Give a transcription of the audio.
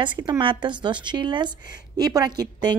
Tres jitomates, dos chiles y por aquí tengo